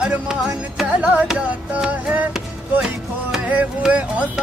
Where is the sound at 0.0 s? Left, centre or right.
Centre.